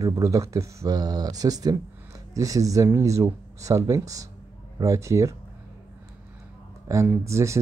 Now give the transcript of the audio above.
Reproductive system. This is the mesosalpinx right here, and this